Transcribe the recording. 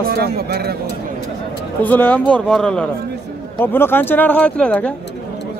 Qo'zilar ham bor, barralari. Xo'p, buni qancha narxi aytiladi aka?